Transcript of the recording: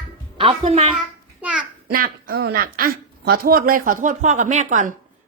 เอาขึ้นมา หนัก หนัก เออ หนัก อ่ะ ขอโทษเลย ขอโทษพ่อกับแม่ก่อน